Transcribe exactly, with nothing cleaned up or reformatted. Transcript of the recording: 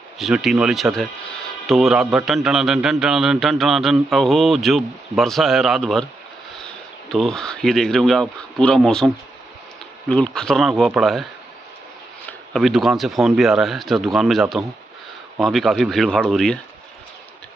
जिसमें टीन वाली छत है, तो वो रात भर टन टना ton ton टना ton ton टना टन, ओहो जो बरसा है रात भर। तो ये देख रहे होंगे आप, पूरा मौसम बिल्कुल ख़तरनाक हुआ पड़ा है। अभी दुकान से फ़ोन भी आ रहा है, तो दुकान में जाता हूँ, वहाँ भी काफ़ी भीड़ भाड़ हो रही है।